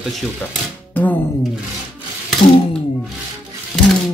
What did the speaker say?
Точилка. Бум! Бум!